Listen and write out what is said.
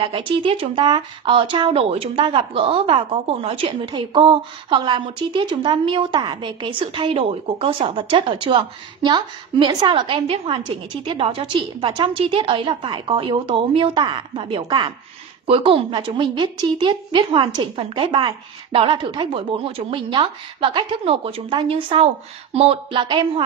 Cái chi tiết chúng ta trao đổi, chúng ta gặp gỡ và có cuộc nói chuyện với thầy cô, hoặc là một chi tiết chúng ta miêu tả về cái sự thay đổi của cơ sở vật chất ở trường nhá. Miễn sao là các em viết hoàn chỉnh cái chi tiết đó cho chị, và trong chi tiết ấy là phải có yếu tố miêu tả và biểu cảm. Cuối cùng là chúng mình viết chi tiết, viết hoàn chỉnh phần kết bài. Đó là thử thách buổi 4 của chúng mình nhá. Và cách thức nộp của chúng ta như sau. Một là các em hoàn